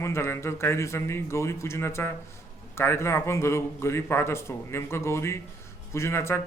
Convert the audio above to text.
झाल्यानंतर काही दिवसांनी गौरीपूजनाचा कार्यक्रम आपण घरोघरी पाहत असतो. नेमकं गौरी पूजनाचा.